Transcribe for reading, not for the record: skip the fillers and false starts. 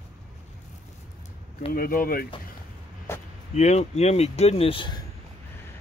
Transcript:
Gonna let all that yummy goodness.